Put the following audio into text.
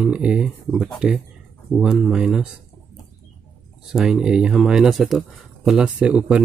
ए बट्टे 1 minus sign ए, यहाँ minus है तो प्लस से ऊपर।